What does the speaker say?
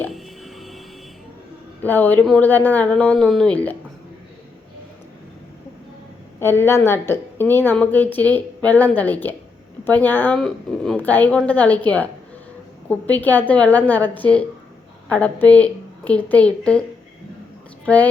അല്ല, ഒരു മൂട് തന്നെ നടണമെന്നൊന്നുമില്ല. എല്ലാം നട്ട് ഇനി നമുക്ക് ഇച്ചിരി വെള്ളം തളിക്കാം. ഇപ്പം ഞാൻ കൈ കൊണ്ട് തളിക്കുക. കുപ്പിക്കകത്ത് വെള്ളം നിറച്ച് അടപ്പ് കിഴുത്തയിട്ട് സ്പ്രേ.